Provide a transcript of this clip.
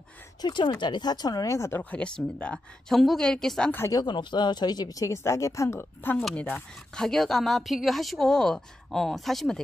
7,000원짜리 4,000원에 가도록 하겠습니다. 전국에 이렇게 싼 가격은 없어요. 저희 집이 되게 싸게 판 겁니다. 가격 아마 비교하시고 사시면.